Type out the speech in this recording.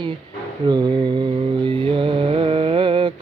রই।